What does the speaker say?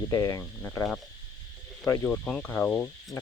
แดงนะครับ ประโยชน์ของเขานะ